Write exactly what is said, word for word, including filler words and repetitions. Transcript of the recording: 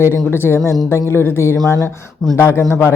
പേരും കൂടി ചേർന്ന് എന്തെങ്കിലും ഒരു തീരുമാനം ഉണ്ടാക്കുമെന്ന് പറയും.